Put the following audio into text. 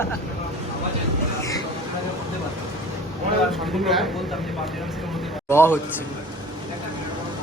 হচ্ছে।